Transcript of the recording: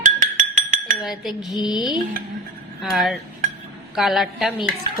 এবারেতে ঘি আর কালারটা মিক্সড।